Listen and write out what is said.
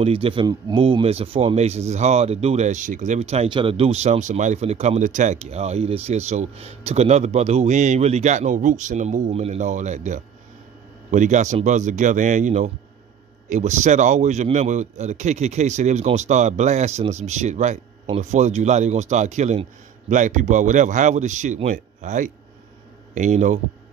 These different movements and formations, it's hard to do that shit, because every time you try to do something, somebody finna come and attack you. Oh, he this here. So took another brother who he ain't really got no roots in the movement and all that there. But he got some brothers together, and, you know, it was set. I always remember the KKK said they was gonna start blasting or some shit, right? On the 4th of July, they were gonna start killing black people or whatever, however the shit went, all right? And, you know,